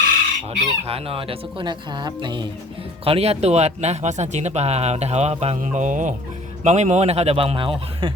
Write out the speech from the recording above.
ขอดูขาหน่อยเดี๋ยวสักครู่นะครับนี่ขออนุญาตตรวจนะว่าสั้นจริงหรือเปล่าแต่ว่าบางโม บางไม่โมนะครับแต่บางเมา